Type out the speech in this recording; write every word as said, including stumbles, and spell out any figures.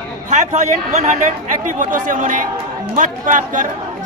पाँच हज़ार एक सौ अस्सी वोटों से उन्होंने मत प्राप्त कर।